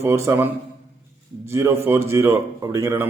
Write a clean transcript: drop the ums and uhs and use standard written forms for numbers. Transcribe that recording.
47040 அப்படிங்கிற.